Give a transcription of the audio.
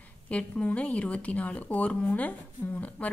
8 3 24, ஓர் 3 3.